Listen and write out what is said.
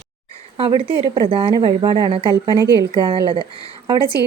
അവിടുത്തെ ഒരു പ്രധാന വഴിപാടാണ് കൽപ്പന കേൾക്കുക എന്നുള്ളത്. അവിടെ.